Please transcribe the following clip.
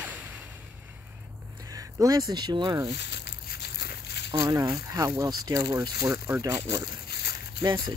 The lessons you learn on how well steroids work or don't work. Message.